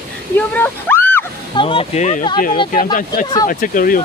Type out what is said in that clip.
You bro. No, okay. I checked already.